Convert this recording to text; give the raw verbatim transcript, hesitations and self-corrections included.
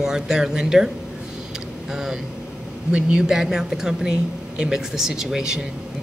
Are their lender. Um, when you badmouth the company, it makes the situation